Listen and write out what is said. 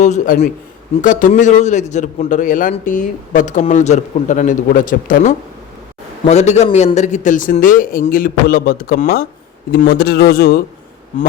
రోజు ఇంకా 9 రోజులు అయితే జరుపుకుంటారు. ఎలాంటి బతుకమ్మలు జరుపుకుంటారు అనేది కూడా చెప్తాను. మొదటిగా మీ అందరికీ తెలిసిందే ఎంగిలి పూల బతుకమ్మ. ఇది మొదటి రోజు.